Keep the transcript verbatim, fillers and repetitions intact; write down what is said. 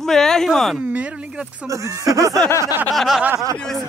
B R, mano. Primeiro link na descrição do vídeo. Se você ainda não adquiriu esse